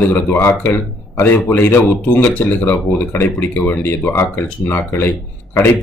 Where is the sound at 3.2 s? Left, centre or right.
Left.